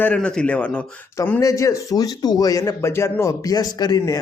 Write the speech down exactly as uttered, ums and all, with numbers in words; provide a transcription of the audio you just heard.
નથી લેવાનો. તમને જે સૂઝતું હોય અને બજારનો અભ્યાસ કરીને.